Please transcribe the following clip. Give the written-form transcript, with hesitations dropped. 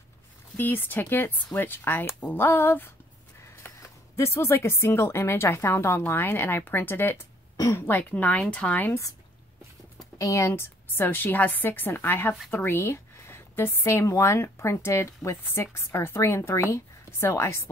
These tickets, which I love. This was like a single image I found online, and I printed it like 9 times. And so she has 6 and I have 3. This same one printed with 6 or 3 and 3. So I split.